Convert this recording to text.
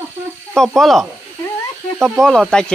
Toj pob los, toj pob los tais tsev.